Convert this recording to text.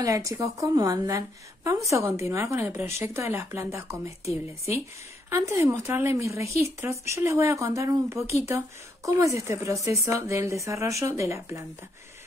Hola chicos, ¿cómo andan? Vamos a continuar con el proyecto de las plantas comestibles, ¿sí? Antes de mostrarles mis registros, yo les voy a contar un poquito cómo es este proceso del desarrollo de la planta.